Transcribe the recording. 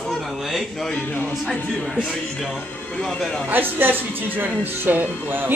With my leg? No, you don't. I do, actually. No, you don't. What do you want to bet on? I should actually teach you how to choke people out.